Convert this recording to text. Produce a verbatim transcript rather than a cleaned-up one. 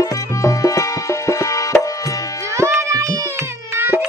Jorai.